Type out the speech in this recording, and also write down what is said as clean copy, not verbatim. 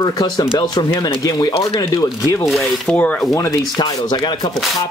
Custom belts from him, and again, we are going to do a giveaway for one of these titles. I got a couple